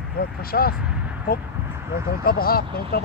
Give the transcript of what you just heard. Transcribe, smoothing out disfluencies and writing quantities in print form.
Good, push off. Hop. Don't double hop. Don't double.